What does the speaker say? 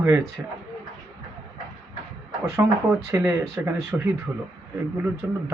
হয়েছে, অসংখ্য ছেলে সেখানে শহীদ হলো, এগুলোর জন্য।